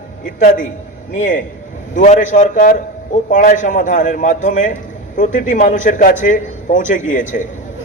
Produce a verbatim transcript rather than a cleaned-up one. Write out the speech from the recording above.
ইত্যাদি নিয়ে দুয়ারে সরকার ও পাড়ায় সমাধানের মাধ্যমে প্রতিটি মানুষের কাছে পৌঁছে গিয়েছে।